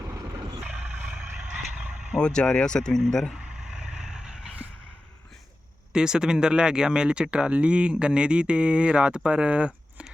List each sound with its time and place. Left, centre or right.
0.6 s vehicle: centre
2.1 s speech: centre
3.7 s vehicle: centre
5.9 s speech: centre